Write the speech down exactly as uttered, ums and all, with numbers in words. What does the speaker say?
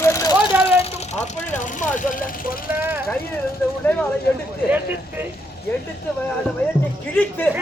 போக வேண்டும். அப்படின்னு அம்மா சொல்ல சொல்ல கையில் இருந்த உடைவாளை எடுத்து எடுத்து எடுத்து வ- அந்த வயத்தை கிழித்து.